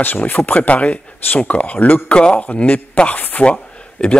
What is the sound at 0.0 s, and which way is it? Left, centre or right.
Speech, left.